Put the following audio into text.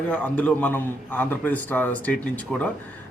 అందులో మనం ఆంధ్రప్రదేశ్ స్టేట్ నుంచి కూడా